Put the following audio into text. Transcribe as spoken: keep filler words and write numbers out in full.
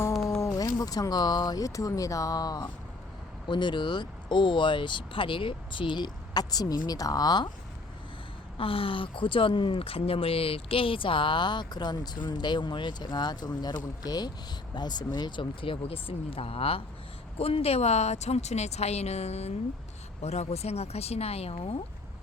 행복청거 유튜브입니다. 오늘은 오월 십팔일 주일 아침입니다. 아, 고전 관념을 깨자 그런 좀 내용을 제가 좀 여러분께 말씀을 좀 드려보겠습니다. 꼰대와 청춘의 차이는 뭐라고 생각하시나요?